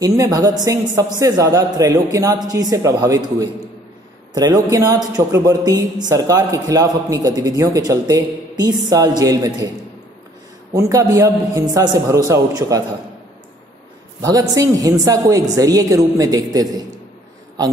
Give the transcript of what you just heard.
इनमें भगत सिंह सबसे ज्यादा त्रैलोक्यनाथ जी से प्रभावित हुए। त्रैलोक्यनाथ चक्रवर्ती सरकार के खिलाफ अपनी गतिविधियों के चलते 30 साल जेल में थे। उनका भी अब हिंसा से भरोसा उठ चुका था। भगत सिंह हिंसा को एक जरिए के रूप में देखते थे।